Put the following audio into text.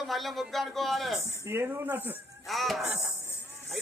మళ్ళీ ముగ్గు అనుకోవాలి. ఏదో ఉన్నట్టు. ఆ.